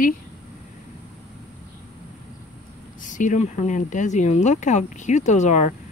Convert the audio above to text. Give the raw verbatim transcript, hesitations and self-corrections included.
Sedum hernandezii. Look how cute those are.